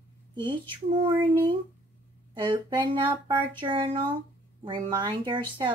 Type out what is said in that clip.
Each morning, open up our journal, remind ourselves.